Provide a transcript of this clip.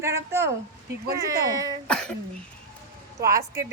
খারাপ তো ঠিক বলছি তো? তো আজকে।